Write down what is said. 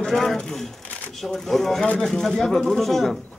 אפשר לחיצת יד בבקשה?